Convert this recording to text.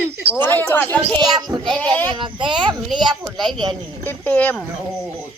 โอ้ย ฮอดเลียพุ้นได้เดี๋ยวนี้ เต็มเลียพุ้นได้เดี๋ยวนี้ พี่พิมพ์ โอ้